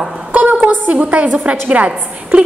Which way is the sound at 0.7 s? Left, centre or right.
Right.